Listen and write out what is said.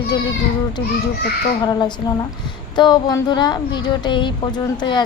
Daily দুটি video করতেও ভালো লাগছিল না। তো বন্ধুরা, ভিডিওটা এই পর্যন্তই।